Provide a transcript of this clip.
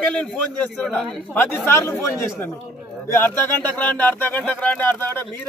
నేను ఫోన్ చేస్తున్నా, 10 సార్లు ఫోన్ చేసిన మీకు. అర్ధ గంటకు రాండి, అర్ధ గంటకు రాండి, అర్ధ గంట మీరు.